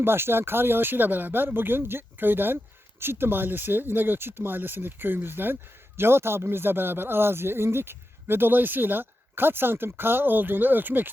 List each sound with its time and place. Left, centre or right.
0.0 s speech: right